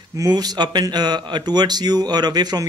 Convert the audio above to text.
moves up and towards you or away from